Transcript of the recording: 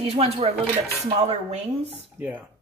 These ones were a little bit smaller wings. Yeah.